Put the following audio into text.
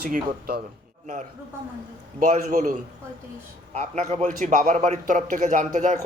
কি করতে হবে আপনার? রূপা মণ্ডল। বয়স বলুন। 35। আপনাকে বলছি, বাবার বাড়ির তরফ থেকে জানতে যায়।